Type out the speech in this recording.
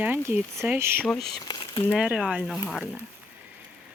Фінляндії це щось нереально гарне.